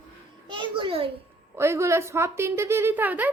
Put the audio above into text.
এগুলোই। ওইগুলো সব তিনটে দিয়ে দিতে হবে, তাই?